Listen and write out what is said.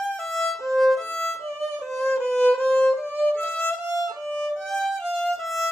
(no speech)